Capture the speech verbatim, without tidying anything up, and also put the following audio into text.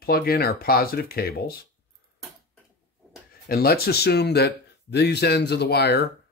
plug in our positive cables. And let's assume that these ends of the wire